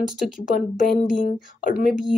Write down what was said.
To keep on bending, or maybe.